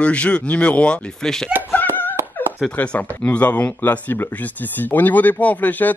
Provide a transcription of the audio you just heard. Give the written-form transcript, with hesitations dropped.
Le jeu numéro 1, les fléchettes. C'est très simple. Nous avons la cible juste ici. Au niveau des points en fléchette,